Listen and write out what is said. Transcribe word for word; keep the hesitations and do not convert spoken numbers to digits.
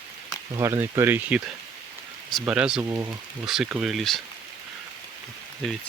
Гарний перехід з березового в осиковий ліс. Дивіться.